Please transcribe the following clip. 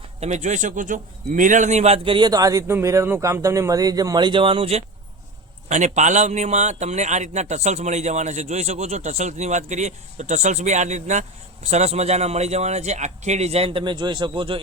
તમે જોઈ શકો છો. મિરરની વાત કરીએ તો આ રીતનું મિરરનું કામ તમને મળી જવાનું છે અને પાલવનીમાં તમને આ રીતના ટસલ્સ મળી જવાના છે. જોઈ શકો છો, ટસલ્સની વાત કરીએ તો ટસલ્સ બી આ રીતના સરસ મજાના મળી જવાના છે. આખી ડિઝાઇન તમે જોઈ શકો છો.